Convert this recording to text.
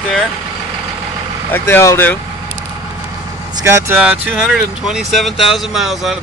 There, like they all do. It's got 227,000 miles on it.